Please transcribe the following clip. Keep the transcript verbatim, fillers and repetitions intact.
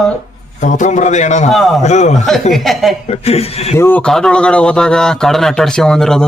ಹೊತ್ಕೊಂಡ್ಬರೋದೇ ಹೆಣನ. ನೀವು ಕಾಡೊಳಗಡೆ ಹೋದಾಗ ಕಾಡನ್ನ ಅಟ್ಟಾಡ್ಸ್ಕೊಂಡ್ ಬಂದಿರೋದು.